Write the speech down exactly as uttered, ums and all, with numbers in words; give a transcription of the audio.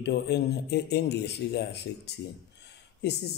Into engehli kahle kuthina.